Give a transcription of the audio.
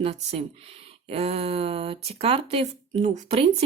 Над цим. Ці карти, ну, в принципі,